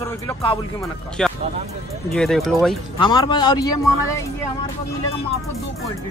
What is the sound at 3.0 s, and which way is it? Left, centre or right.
Speech, centre.